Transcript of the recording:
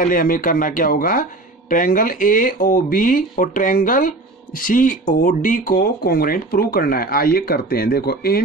पहले हमें करना क्या होगा, ट्रायंगल AOB और ट्रायंगल COD को कॉन्ग्रुएंट प्रूव करना है। आइए करते हैं। देखो, इन